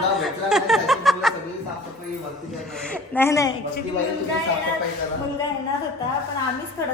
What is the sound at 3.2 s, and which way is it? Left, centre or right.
Speech, centre.